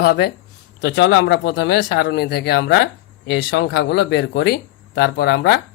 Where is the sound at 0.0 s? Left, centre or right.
Left.